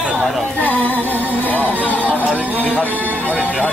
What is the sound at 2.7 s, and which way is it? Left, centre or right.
Speech, left.